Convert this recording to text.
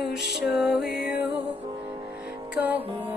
Show you. Go.